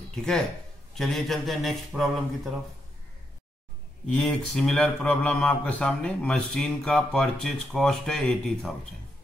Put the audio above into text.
ठीक है, चलिए चलते हैं नेक्स्ट प्रॉब्लम की तरफ। ये एक सिमिलर प्रॉब्लम आपके सामने, मशीन का परचेज कॉस्ट है 80,000।